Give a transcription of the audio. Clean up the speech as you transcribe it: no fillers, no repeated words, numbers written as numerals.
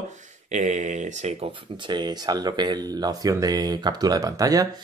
Se sale lo que es la opción de captura de pantalla.